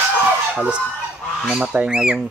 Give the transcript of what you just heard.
Halos namatay nga yung